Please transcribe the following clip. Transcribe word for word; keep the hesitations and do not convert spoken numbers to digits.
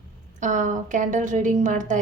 Candle reading ಮಾಡ್ತಾ.